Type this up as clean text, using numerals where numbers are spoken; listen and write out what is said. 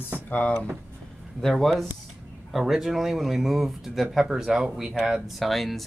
There was originally, when we moved the peppers out, we had signs.